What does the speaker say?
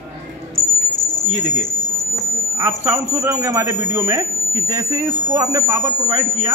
ये देखिए, आप साउंड सुन रहे होंगे हमारे वीडियो में कि जैसे ही इसको आपने पावर प्रोवाइड किया।